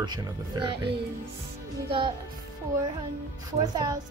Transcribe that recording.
Of the therapy. That is, we got 4,000.